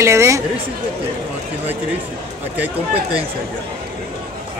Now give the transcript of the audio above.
¿Crisis de qué? No, aquí no hay crisis, aquí hay competencia ya.